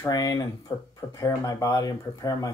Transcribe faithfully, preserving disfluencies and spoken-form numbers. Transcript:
Train and pre- prepare my body and prepare my.